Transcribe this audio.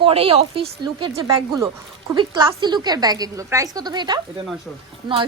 পরেই অফিস লুকের যে ব্যাগগুলো, খুবই ক্লাসি লুকের ব্যাগ এগুলো। প্রাইস কত ভাই এটা? এটা 900।